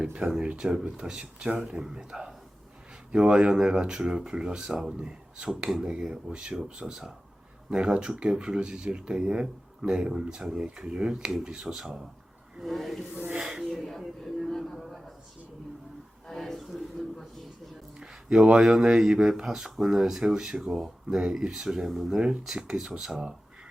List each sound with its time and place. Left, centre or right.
0.0 s speech: right
12.6 s speech: centre
13.7 s speech: centre
14.3 s a sound: centre
16.2 s a sound: centre
18.0 s speech: centre